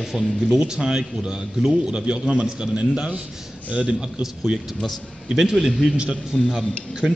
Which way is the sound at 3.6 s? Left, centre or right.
Right.